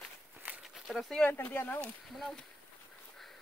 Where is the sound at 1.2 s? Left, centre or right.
Left.